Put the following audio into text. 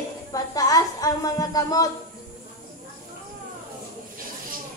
Pataas ang mga kamot.